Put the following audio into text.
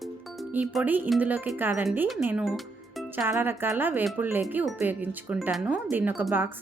ఈ పొడి ఇందులోకి కాదండి, నేను చాలా రకాల వేపుళ్ళకి ఉపయోగించుకుంటాను. దీన్ని ఒక బాక్స్.